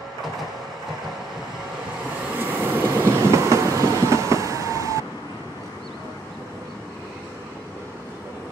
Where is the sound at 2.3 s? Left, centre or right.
Right.